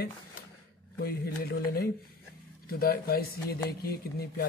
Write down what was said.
कोई हिले डोले नहीं। तो गाइस ये देखिए कितनी प्यारी।